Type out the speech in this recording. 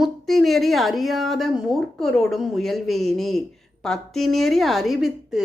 முத்தி நெறி அறியாத மூர்க்கரோடும் முயல்வேனே. பத்தி நெறி அறிவித்து.